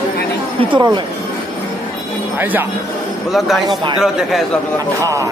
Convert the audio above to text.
ভিতৰলৈ আহি যা। ব'লক গাইজ, ভিতৰত দেখাই আছো আপোনালোকক।